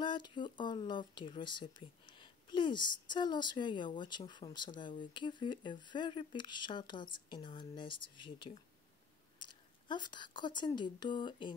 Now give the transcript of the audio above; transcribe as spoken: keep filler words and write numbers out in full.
Glad you all love the recipe. Please tell us where you are watching from so that we'll give you a very big shout out in our next video. After cutting the dough in